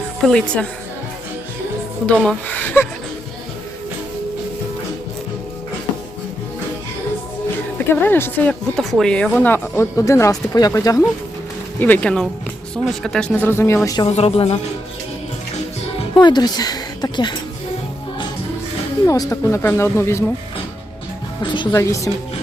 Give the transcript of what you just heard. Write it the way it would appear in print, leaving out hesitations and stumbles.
Пилиця вдома. Таке враження, що це як бутафорія. Його на один раз типу як одягнув і викинув. Сумочка теж не зрозуміло, з чого зроблена. Ой, друзі, таке. Ну, ось таку, напевно, одну візьму. Оце що за 8.